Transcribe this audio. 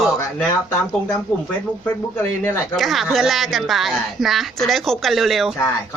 บอกอะนะครับตามกลุ่ม Facebook อะไรเนี่ยแหละ ก็หาเพื่อนแลกกันไป ใช่ นะ จะได้คบกันเร็ว ใช่。